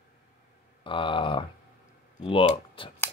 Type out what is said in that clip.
looked.